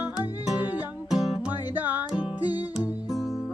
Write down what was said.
ยังไม่ได้ที่